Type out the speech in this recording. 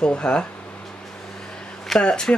For her. But to be